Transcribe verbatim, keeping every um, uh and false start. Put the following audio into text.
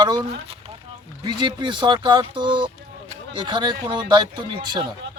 কারণ বিজেপি সরকার তো এখানে কোনো দায়িত্ব নিচ্ছে না।